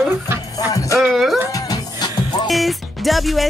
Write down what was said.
Is WS.